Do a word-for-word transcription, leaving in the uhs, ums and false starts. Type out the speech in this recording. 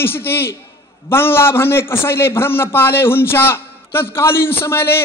स्थिति बन्ला भन्ने कसैले भ्रम नपाले हुन्छ। तत्कालीन समयले।